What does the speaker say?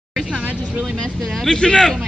First time I just really messed it up. Listen up.